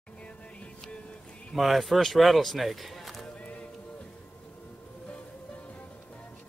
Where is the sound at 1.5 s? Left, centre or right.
Centre.